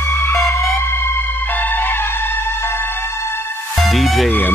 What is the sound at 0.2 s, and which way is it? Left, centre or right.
Music, left.